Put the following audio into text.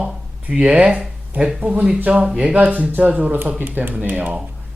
뒤에 that 부분 있죠? 얘가 진짜 주어로 썼기 때문에요.